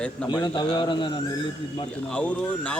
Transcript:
ಪ್ರಯತ್ನ ಅಲ್ಲಿರೋಂಥ ಅವ್ಯವಹಾರನ ನಾನು ಎಲ್ಲಿ ಇದು ಮಾಡ್ತೀನಿ? ಅವರು ನಾವು.